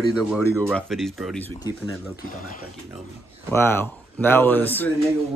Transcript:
The Wody go rough for these brodies. We keeping it low key. Don't act like you know me. Wow, that was.